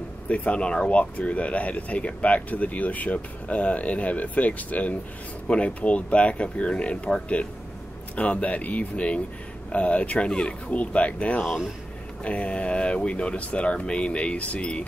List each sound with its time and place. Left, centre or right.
0.3 s speech: left